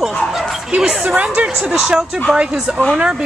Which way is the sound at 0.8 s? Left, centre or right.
Centre.